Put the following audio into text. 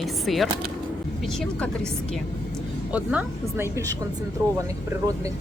Сир, печінка тріски. Одна з найбільш концентрованих природних.